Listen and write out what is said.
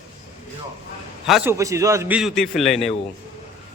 હાસુ પછી જો આજ બીજું ટિફિન લઈને આવ્યો હું.